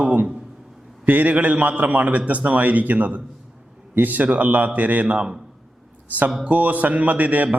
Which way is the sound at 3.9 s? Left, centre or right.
Right.